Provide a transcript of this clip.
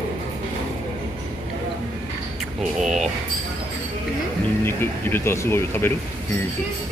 おお、ニンニク入れたらすごいよ。食べる？ニンニク。